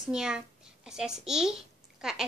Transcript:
Nya SSI,